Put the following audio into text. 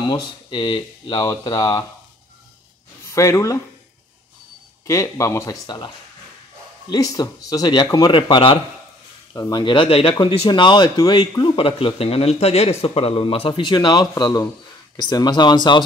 La otra férula que vamos a instalar. Listo, esto sería como reparar las mangueras de aire acondicionado de tu vehículo para que lo tengan en el taller. Esto para los más aficionados, para los que estén más avanzados.